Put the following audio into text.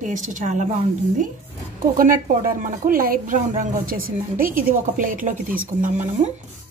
Taste చాలా బాగుంటుంది. Coconut powder మనకు లైట్ బ్రౌన్ రంగు వచ్చేసిందండి. ఇది ఒక ప్లేట్లోకి తీసుకుందాం మనము.